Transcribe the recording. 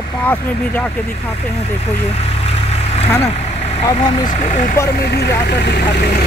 पास में भी जाके दिखाते हैं, देखो ये है ना। अब हम इसके ऊपर में भी जाकर दिखाते हैं।